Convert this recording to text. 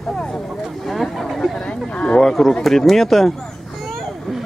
Вокруг предмета.